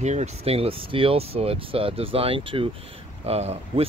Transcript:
Here it's stainless steel, so it's designed to